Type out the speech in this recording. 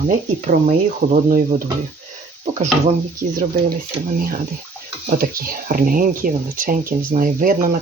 І промию холодною водою. Покажу вам, які зробилися вони, гади. Отакі гарненькі, величенькі, не знаю, видно на